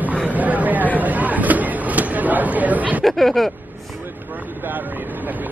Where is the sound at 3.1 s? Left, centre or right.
Centre.